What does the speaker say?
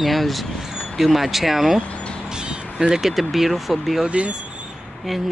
Now is do my channel. And look at the beautiful buildings. And